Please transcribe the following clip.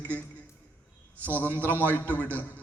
സ്വതന്ത്രമായിട്ട് വിടുക.